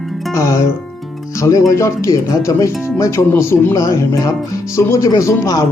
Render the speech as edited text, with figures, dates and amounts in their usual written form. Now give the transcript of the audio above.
เขาเรียกว่ายอดเกตนะจะไม่ชนตรงซุ้มนะเห็นไหมครับ ซุ้มก็จะเป็นซุ้มผ่า